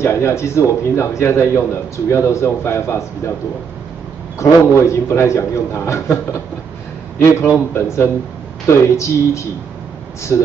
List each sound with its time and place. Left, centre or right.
0.0 s a man's voice: left
4.4 s a man's voice: left
7.2 s a man's voice: left